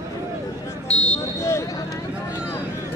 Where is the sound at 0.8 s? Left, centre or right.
Centre.